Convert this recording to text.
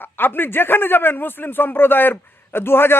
আপনি যেখানে যাবেন মুসলিম সম্প্রদায়ের 2000।